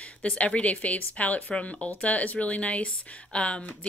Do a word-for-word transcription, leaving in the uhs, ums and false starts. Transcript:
This Everyday Faves palette from Ulta is really nice. Um, the